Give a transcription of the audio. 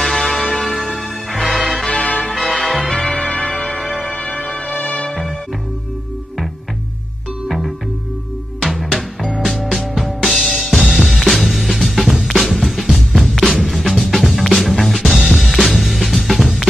(no speech)